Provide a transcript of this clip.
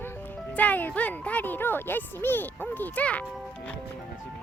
짧은 다리로 열심히 옮기자.